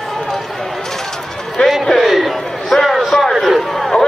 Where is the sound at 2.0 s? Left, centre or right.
Centre.